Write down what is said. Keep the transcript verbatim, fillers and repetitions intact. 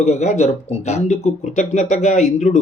జరుపుకుంటారు. ఇందుకు కృతజ్ఞతగా ఇంద్రుడు.